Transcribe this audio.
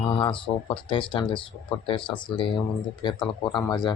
Super taste అండి, super taste. అసలు ఏముంది పీతల కూర మజా.